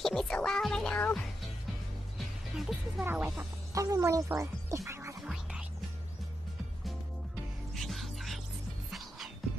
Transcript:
Treat me so well right now. Now this is what I wake up every morning for if I was a morning bird. Okay, so it's sunny.